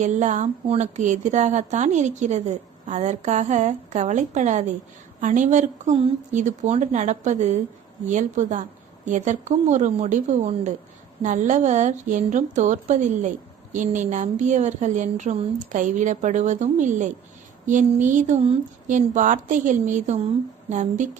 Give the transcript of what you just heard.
எல்லாம் உனக்கு எதிராகத்தான் இருக்கிறது. அதற்காக கவலைப்படாதே. அனைவருக்கும் இது போன்று நடப்பது இயல்புதான். எதற்கும் ஒரு முடிவு உண்டு. நல்லவர் என்றும் தோற்பதில்லை. என்னை நம்பியவர்கள் என்றும் கைவிடப்படுவதும் இல்லை. என் மீதும் என் வார்த்தைகள் மீதும் நம்பிக்கை.